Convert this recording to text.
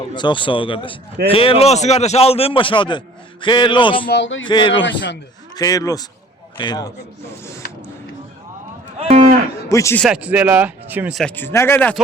Çox sağ ol qardaş. Xeyirli olsun qardaş, aldığın başadır. Xeyirli olsun. Xeyirli olsun. Xeyirli olsun. Xeyirli olsun. Bu 2800 elə 2800. Nə qədər?